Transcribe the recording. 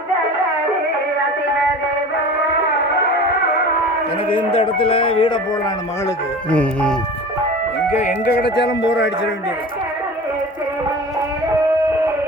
எனக்கு இந்த இடத்துல வீடை போடலான்னு மகளுக்கு. ம் ம். எங்கே கிடைச்சாலும் போகிற அடிச்சிட வேண்டியது.